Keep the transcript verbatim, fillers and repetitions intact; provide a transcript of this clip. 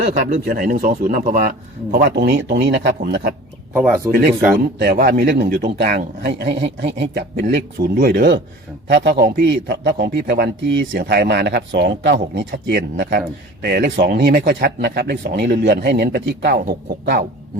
อครับลืมเขียนให้หนึ่งสองศูนย์นั่นเพราะว่าเพราะว่าตรงนี้ตรงนี้นะครับผมนะครับ เพราะว่าศูนย์ เป็นเลขศูนย์แต่ว่ามีเลขหนึ่งอยู่ตรงกลางให้ให้ให้ให้ให้จับเป็นเลขศูนย์ด้วยเด้อถ้าถ้าของพี่ถ้าถ้าของพี่ไพวันที่เสียงไทยมานะครับสองเก้าหกนี้ชัดเจนนะครับ แต่เลขสองนี่ไม่ค่อยชัดนะครับ เลขสองนี้เลือนๆให้เน้นไปที่เก้าหกหกเก้า